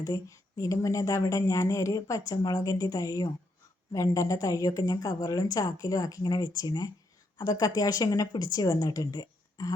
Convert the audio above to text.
ഇതിന് മുന്നേ ഇതവിടെ ഞാൻ ഒരു പച്ചമുളകിന്റെ തൈയും വെണ്ടന്റെ തൈയൊക്കെ ഞാൻ കവറിലും ചാക്കിലും ആക്കി ഇങ്ങനെ വെച്ചിനെ. അതൊക്കെ അത്യാവശ്യം ഇങ്ങനെ പിടിച്ച് വന്നിട്ടുണ്ട്.